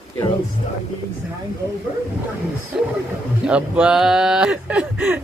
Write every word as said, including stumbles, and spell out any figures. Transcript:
Aba.